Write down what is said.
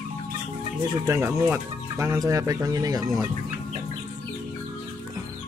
Ini sudah nggak muat, tangan saya pegang ini nggak muat.